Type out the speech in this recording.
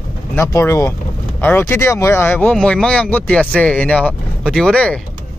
Naporibo. Aro ketia moi ahibo, moi Mangyang kot te ase, ena hudibo de.